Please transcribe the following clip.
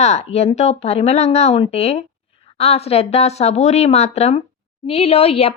ఎంతో పరిమళంగా ఉంటే ఆ శ్రద్ధ సబూరి మాత్రం నీలో.